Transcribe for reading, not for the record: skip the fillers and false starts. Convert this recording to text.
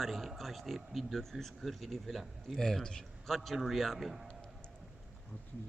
Tarihi kaçtı? 1447 falan değil mi? Evet hocam. Kaç yıl oluyor abi?